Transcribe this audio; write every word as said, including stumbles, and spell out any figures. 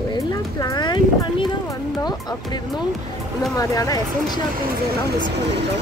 எல்லாம் பிளான் பண்ணி தான் வந்தோம். அப்படி இருந்தும் இந்த மாதிரியான எசென்ஷியல் திங்ஸ் எல்லாம் மிஸ் பண்ணிட்டோம்.